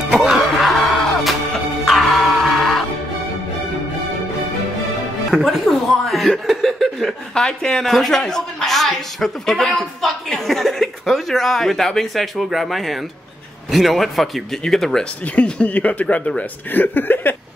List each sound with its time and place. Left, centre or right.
0.1 s music: centre
5.3 s speech: centre
15.2 s speech: left